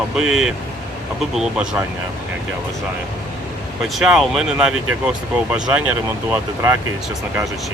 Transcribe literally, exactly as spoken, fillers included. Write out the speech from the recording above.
Аби, аби було бажання, як я вважаю. Хоча у мене навіть якогось такого бажання ремонтувати траки, чесно кажучи,